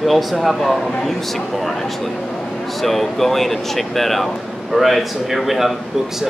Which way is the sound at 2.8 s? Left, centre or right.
Centre.